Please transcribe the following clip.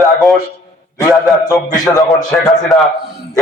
August 2024-এ যখন শেখ হাসিনা।